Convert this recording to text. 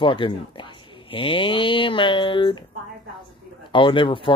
Fucking hammered. I would never fuck.